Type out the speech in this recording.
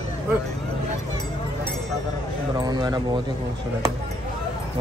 Brown वगैरह बहुत ही खूबसूरत है।